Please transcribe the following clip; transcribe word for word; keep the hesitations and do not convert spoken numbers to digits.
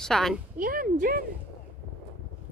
Saan? Yan, dyan.